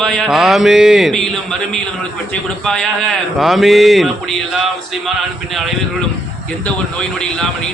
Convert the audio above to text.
ஆமீன். இம்மையிலும் மறுமையிலும் அவர்களுக்கு வெற்றி கொடுப்பாயாக. ஆமீன். வாழக்கூடிய எல்லா முஸ்லிமான ஆண் பெண் அனைவர்களும் எந்த ஒரு நோய் நொடி இல்லாமல்.